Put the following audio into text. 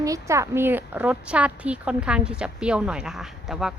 นี้จะมีรสชาติที่ค่อนข้างที่จะเปรี้ยวหน่อยนะคะ แต่ว่า